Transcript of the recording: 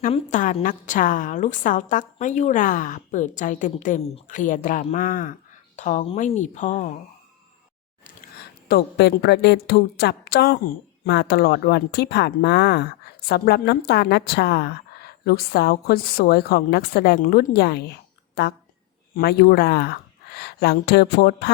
น้ำตาล ณัชชา ลูกสาวตั๊กมยุรา เปิดใจเต็มๆ เคลียร์ดราม่าท้องไม่มีพ่อ ตกเป็นประเด็นถูกจับจ้องมาตลอดวันที่ผ่านมาสำหรับน้ำตาล ณัชชา ลูกสาวคนสวยของนักแสดงรุ่นใหญ่ ตั๊ก มยุรา หลังเธอโพสต์ภาพ